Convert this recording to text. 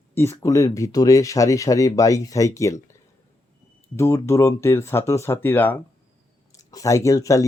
স্কুলের ভিতরে সারি সারি বাইসাইকেল, দূর দূরান্তের ছাত্রছাত্রীরা সাইকেল চালিয়ে।